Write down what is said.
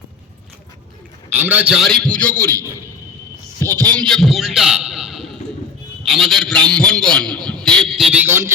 আমরা যারই পুজো করি, প্রথম যে ফুলটা আমাদের ব্রাহ্মণগণ দেব দেবীগণকে।